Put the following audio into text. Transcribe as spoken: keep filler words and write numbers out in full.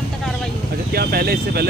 कार्रवाई हो। अच्छा, क्या पहले इससे पहले?